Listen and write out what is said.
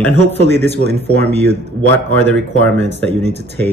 And hopefully this will inform you what are the requirements that you need to take.